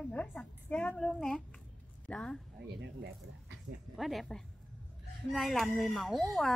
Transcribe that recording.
Rửa sạch trơn luôn nè. Đó. Vậy nó cũng đẹp rồi đó. Quá đẹp rồi. Hôm nay làm người mẫu.